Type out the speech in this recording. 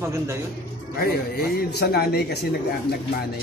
Maganda yun. Ay, sa nanay kasi nagmana.